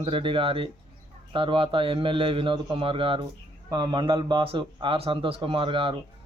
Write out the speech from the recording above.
రెడ్డి గారి తర్వాత ఎమ్మెల్యే వినోద్ కుమార్ గారు, మా mandal boss are Santosh Kumar గారు.